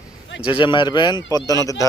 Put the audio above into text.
যে যে মারবেন পদ্মা নদীর ধারে।